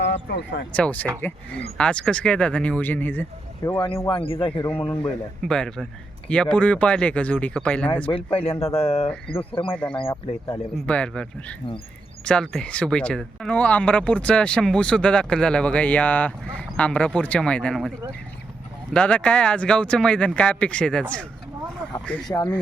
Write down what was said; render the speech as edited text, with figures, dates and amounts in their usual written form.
चौसा आहे का? आज कसं काय दादा नियोजन ह्याचं? शिव आणि वांगीचा हिरो म्हणून बैल आहे. बरं बरं यापूर्वी पाहिले का जोडी का पहिल्यांदाच? नाही, बैल पहिल्यांदा आता दुसरं मैदान आहे आपल्या इथं आल्यापासून. बरं बरं बरं चालतंय, शुभेच्छा दादा. नो, अमरापूरचा शंभू सुद्धा दाखल झाला बघा या अमरापूरच्या मैदानामध्ये. दादा, काय आज गावचं मैदान, काय अपेक्षा आहेत आज? अपेक्षा आम्ही.